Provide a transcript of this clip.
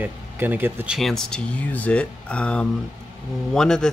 Gonna get the chance to use it. One of the